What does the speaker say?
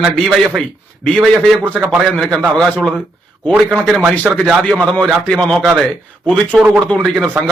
ഡിവൈഎഫ്ഐയെ കുറിച്ചൊക്കെ പറയാൻ നിനക്ക് എന്താ അവകാശമുള്ളത്? കോടിക്കണക്കിന് മനുഷ്യർക്ക് ജാതിയോ മതമോ രാഷ്ട്രീയമോ നോക്കാതെ പൊതിച്ചോറ് കൊടുത്തുകൊണ്ടിരിക്കുന്ന.